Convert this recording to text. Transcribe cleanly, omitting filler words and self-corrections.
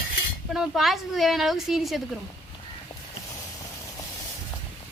இப்போ நம்ம பாயசத்துக்கு தேவையான அளவுக்கு சீனி சேர்த்துக்கிறோம்.